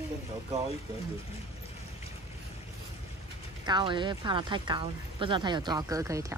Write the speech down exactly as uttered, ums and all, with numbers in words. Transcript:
调高一点点。高，我就怕它太高了，不知道它有多少格可以调。